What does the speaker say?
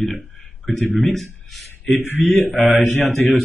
côté Bluemix. Et puis, j'ai intégré aussi